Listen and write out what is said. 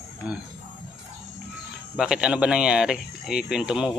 Bakit, ano ba nangyari? Ikwento mo.